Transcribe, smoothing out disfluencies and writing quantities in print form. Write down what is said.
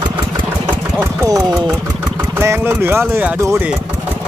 โอ้โห แรงเหลือๆเลยอ่ะ ดูดิ